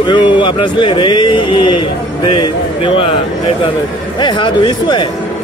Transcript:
Eu abrasileirei e dei uma... É errado isso, é.